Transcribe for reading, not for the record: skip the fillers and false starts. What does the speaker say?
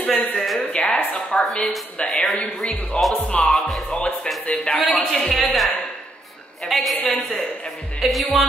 Expensive. Gas, apartments, the air you breathe with all the smog, it's all expensive. If you want to get your hair done, expensive. Everything. If you want